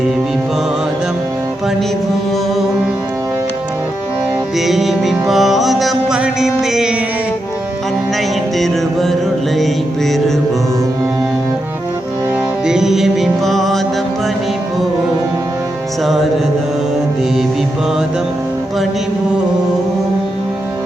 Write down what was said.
தேவி பாதம் பணிவோம். தேவி பாதம் பணிந்தே அன்னையின் திருவருளை பெறுவோம். தேவி பாதம் பணிவோம், சாரதா தேவி பாதம் பணிவோம்.